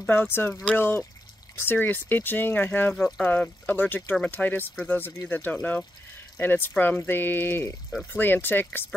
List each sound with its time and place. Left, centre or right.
0.0 s speech: left